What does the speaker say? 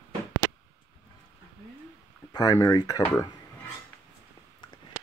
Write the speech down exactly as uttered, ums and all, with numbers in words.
Primary cover.